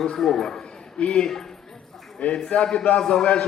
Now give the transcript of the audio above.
Слова. І ця біда залежить.